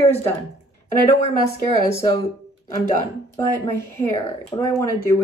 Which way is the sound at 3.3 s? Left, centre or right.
Centre.